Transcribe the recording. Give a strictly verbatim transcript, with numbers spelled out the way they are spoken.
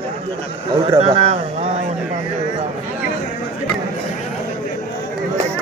அவுட்ராப்பா. ஒன்றும் பண்ண முடியாது.